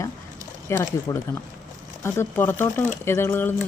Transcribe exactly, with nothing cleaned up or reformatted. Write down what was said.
ഇറക്കി കൊടുക്കണം. അത് പുറത്തോട്ട് ഇതളുകളിൽ നിന്ന്.